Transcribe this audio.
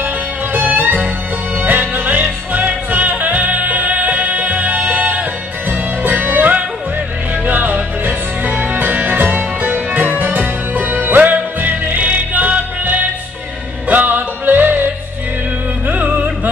And the last words I heard were, "Willie, God bless you. Were Willie, God bless you. God bless you. Goodbye."